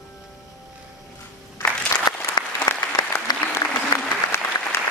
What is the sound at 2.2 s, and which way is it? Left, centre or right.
Applause, left.